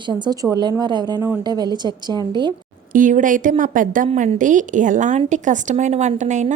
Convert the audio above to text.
చూడలేని వారు ఎవరైనా ఉంటే వెళ్ళి చెక్ చేయండి. ఈవిడైతే మా పెద్దమ్మ అండి. ఎలాంటి కష్టమైన వంటనైనా.